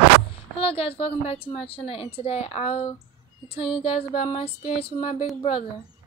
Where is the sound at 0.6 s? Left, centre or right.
Left.